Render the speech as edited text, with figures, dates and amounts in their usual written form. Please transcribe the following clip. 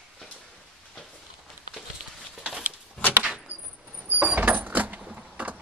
(no speech)